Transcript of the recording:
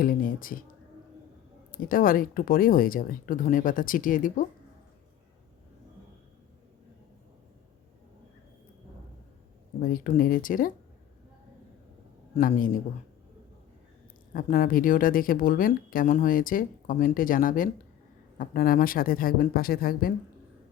ঢেলে নিয়েছি। এটাও আর একটু পরেই হয়ে যাবে। একটু ধনে পাতা ছিটিয়ে দিব। এবার একটু নেড়ে চেড়ে নামিয়ে নেব। আপনারা ভিডিওটা দেখে বলবেন কেমন হয়েছে, কমেন্টে জানাবেন। আপনারা আমার সাথে থাকবেন, পাশে থাকবেন।